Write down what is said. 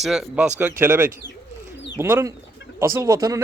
Baska kelebek. Bunların asıl vatanı